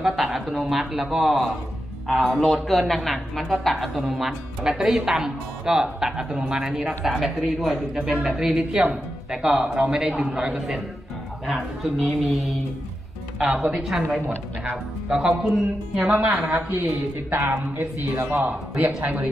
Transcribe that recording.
ก็ตัดอัตโนมัติ แล้วก็ โหลดเกินหนักๆ มันก็ตัดอัตโนมัติ แบตเตอรี่ต่ำก็ตัดอัตโนมัติอันนี้รักษาแบตเตอรี่ด้วยถึงจะเป็นแบตเตอรี่ลิเธียม แต่ก็เราไม่ได้ดึง100%นะฮะชุดนี้มี protection ไว้หมดนะครับ ก็ขอบคุณเฮียมากๆนะครับที่ติดตาม FC แล้วก็เรียกใช้บริ